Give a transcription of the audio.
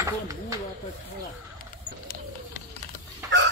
Bambu lá pra lá.